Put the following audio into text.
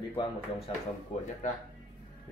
Đi qua một dòng sản phẩm của Jabra.